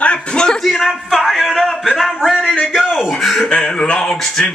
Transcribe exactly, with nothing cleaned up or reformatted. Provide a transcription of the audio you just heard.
I'm plugged in, I'm fired up, and I'm ready to go. And Logston.